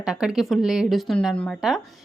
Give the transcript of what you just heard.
అక్కడికి ఫుల్ ఏడుస్తుండనమాట.